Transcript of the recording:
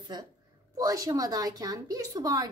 Bu aşamadayken bir su bardağı